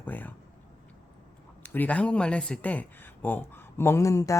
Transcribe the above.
해요. 우리가 한국말로 했을 때 뭐 먹는다.